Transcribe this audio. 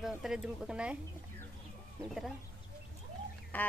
ᱱᱚᱛᱮ ᱨᱮ ᱫᱩᱲᱩᱵ ᱟᱠᱟᱱᱟᱭ ᱱᱚᱛᱮ ᱨᱮ᱾